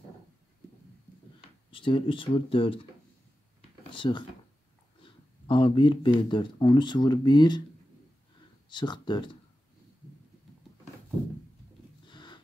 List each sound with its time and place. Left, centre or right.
1.7 s speech: centre
3.9 s speech: centre
8.6 s speech: centre
12.1 s livestock: centre